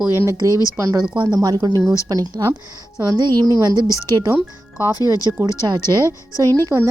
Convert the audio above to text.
என்ன கிரேவிஸ் பண்ணுறதுக்கோ அந்த மாதிரி கூட நீங்கள் யூஸ் பண்ணிக்கலாம். ஸோ வந்து ஈவினிங் வந்து பிஸ்கெட்டும் காஃபி வச்சு குடிச்சாச்சு. ஸோ இன்றைக்கி வந்து.